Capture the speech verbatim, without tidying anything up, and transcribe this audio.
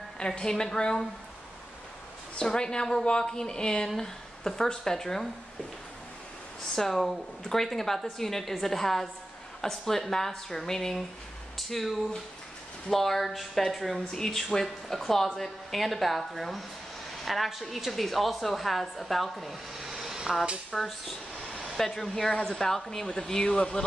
Entertainment room. So right now we're walking in the first bedroom. So the great thing about this unit is it has a split master, meaning two large bedrooms, each with a closet and a bathroom. And actually each of these also has a balcony. Uh, this first bedroom here has a balcony with a view of Little